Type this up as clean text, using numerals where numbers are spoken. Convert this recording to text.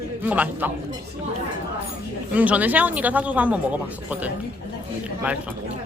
이거 맛있다. 전에 세언니가 사줘서 한번 먹어봤었거든. 맛있어.